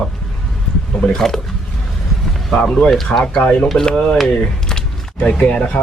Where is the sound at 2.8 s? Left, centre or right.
Centre.